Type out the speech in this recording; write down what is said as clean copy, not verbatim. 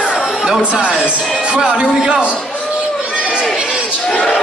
No ties. Crowd, here we go.